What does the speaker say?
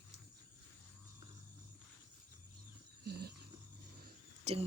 จึง